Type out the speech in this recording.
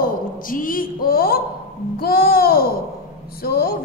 G O, go. So